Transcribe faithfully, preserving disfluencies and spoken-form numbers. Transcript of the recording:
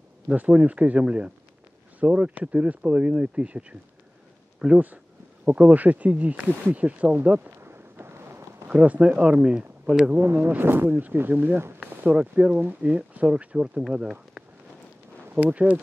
На Слонимской земле. сорок четыре с половиной тысячи. Плюс около шестидесяти тысяч солдат Красной Армии полегло на нашей Слонимской земле в сорок первом и сорок четвёртом годах. Получается,